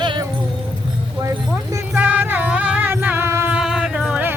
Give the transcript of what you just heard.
देऊ वैकुंठीचा राणा डोळे.